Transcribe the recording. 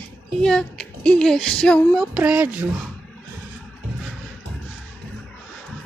E este é o meu prédio.